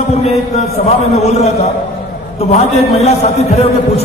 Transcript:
में एक सभा में मैं बोल रहा था तो वहां के एक महिला साथी खड़े होकर पूछ।